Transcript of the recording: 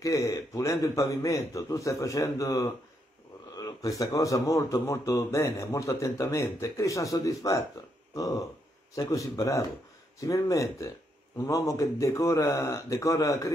Che pulendo il pavimento tu stai facendo questa cosa molto molto bene, molto attentamente, Krishna è soddisfatto. Oh, sei così bravo. Similmente, un uomo che decora.